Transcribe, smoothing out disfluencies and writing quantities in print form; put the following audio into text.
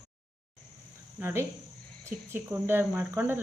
ನೋಡಿ, ಚಿಕ್ಕ ಚಿಕ್ಕ ಉಂಡೆಯಾಗಿ ಮಾಡಿಕೊಂಡು.